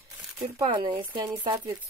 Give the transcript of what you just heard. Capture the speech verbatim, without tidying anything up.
Тюльпаны, если они соответствуют.